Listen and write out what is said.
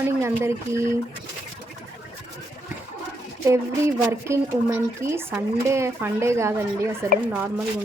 Morning అందరికీ. Every working ఉమెన్కి Sunday funday కాదండి, అసలు నార్మల్గా.